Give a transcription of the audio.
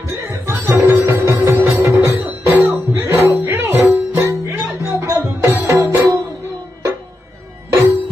ಬಿಡು ಬಿಡು.